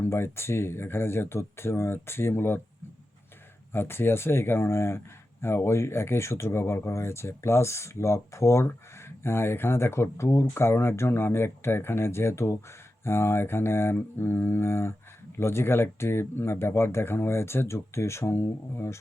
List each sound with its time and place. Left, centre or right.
0.0 s speech: left
3.7 s speech: left